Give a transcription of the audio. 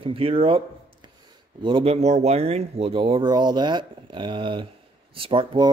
Computer up. A little bit more wiring. We'll go over all that. Sparkblower.